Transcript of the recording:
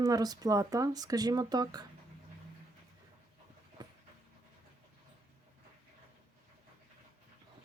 Розплата, скажімо так.